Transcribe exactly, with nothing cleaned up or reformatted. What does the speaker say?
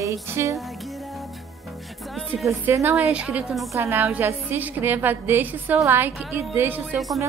Leite. E se você não é inscrito no canal, já se inscreva, deixe seu like e deixe o seu comentário.